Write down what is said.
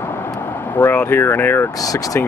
We're out here in Eric's 16